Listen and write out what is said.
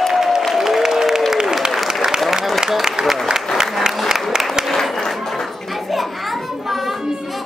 I don't have a cat throw.